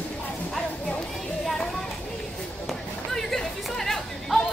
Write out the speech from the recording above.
I don't care. No, you're good. If you saw it out, dude.